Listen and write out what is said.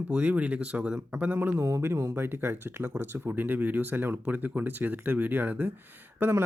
പുതിയ വീഡിയോയിലേക്ക് സ്വാഗതം. അപ്പോൾ നമ്മൾ നോമ്പിന് മുമ്പായിട്ട് കഴിച്ചിട്ടുള്ള കുറച്ച് ഫുഡിന്റെ വീഡിയോസ് എല്ലാം ഉൾപ്പെടുത്തിക്കൊണ്ട് ചെയ്തിട്ടുള്ള വീഡിയോ ആണിത്. അപ്പോൾ നമ്മൾ